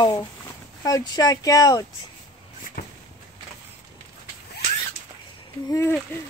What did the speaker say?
How check out.